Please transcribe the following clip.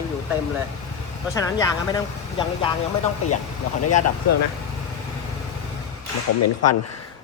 อยู่เต็มเลย เพราะฉะนั้นยางยังไม่ต้องเปลี่ยน เดี๋ยวขออนุญาตดับเครื่องนะ เดี๋ยวผมเหม็นควัน